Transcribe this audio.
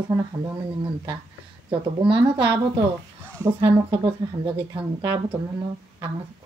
Bwsano hamjaknai nwng ta. Joto bumano to abo to bwsa nukhe bwsa hamjagwi thango, hwnkhe abo to nono ang.